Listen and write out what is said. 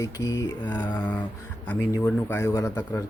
की आम्ही निवडणूक आयोगाला तक्रार.